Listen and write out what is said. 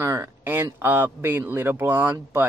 End up being little blonde, but